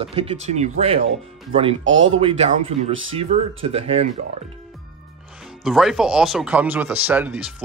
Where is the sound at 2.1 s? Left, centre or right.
Centre.